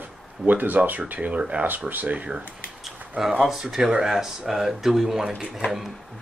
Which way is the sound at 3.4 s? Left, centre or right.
Centre.